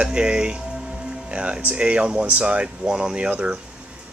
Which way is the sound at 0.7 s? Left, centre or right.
Centre.